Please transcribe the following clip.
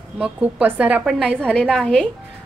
मग खूप पसारा पण नाही झालेला आहे.